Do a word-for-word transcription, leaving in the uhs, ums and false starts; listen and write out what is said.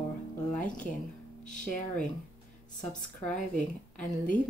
Liking, sharing, subscribing, and leaving.